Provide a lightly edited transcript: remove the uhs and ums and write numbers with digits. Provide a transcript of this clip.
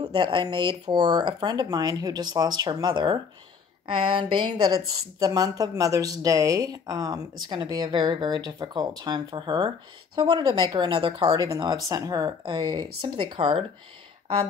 That I made for a friend of mine who just lost her mother. And being that it's the month of Mother's Day, it's going to be a very, very difficult time for her. So I wanted to make her another card, even though I've sent her a sympathy card.